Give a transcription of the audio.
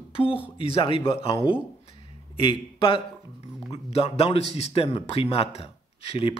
Ils arrivent en haut et pas dans le système primate, chez les